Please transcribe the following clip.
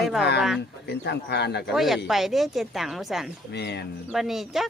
เว้าว่า เป็นทางผ่านแล้วก็ โอ้ยอยากไปเด้เจตังว่าซั่น แม่น บัดนี้จัก